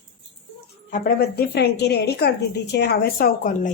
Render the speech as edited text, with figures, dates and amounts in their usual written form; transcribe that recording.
આપણે બધી ફ્રેન્કી રેડી કરી દીધી છે. હવે સર્વ કરી લઈએ.